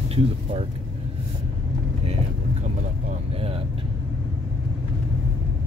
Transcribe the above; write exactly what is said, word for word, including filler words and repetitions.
To the park, and we're coming up on that.